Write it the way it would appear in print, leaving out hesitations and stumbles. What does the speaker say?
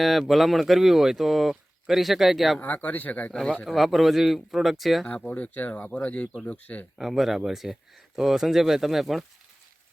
ભલામણ કરવી હોય તો કરી શકાય કે આ? હા, કરી શકાય, કરી શકાય. વાપરવા જેવી પ્રોડક્ટ છે? હા, પ્રોડક્ટ છે, વાપરવા જેવી પ્રોડક્ટ છે. હા, બરાબર છે. તો સંજયભાઈ, તમે પણ.